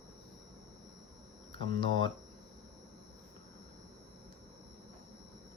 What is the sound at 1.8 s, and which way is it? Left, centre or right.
Speech, right.